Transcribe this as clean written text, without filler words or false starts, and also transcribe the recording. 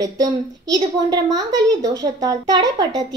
இது போன்ற மாங்கல்ய தோஷத்தால் தடைப்பட்ட.